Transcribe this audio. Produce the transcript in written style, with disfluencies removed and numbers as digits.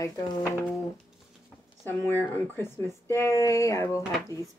I go somewhere on Christmas Day, I will have these.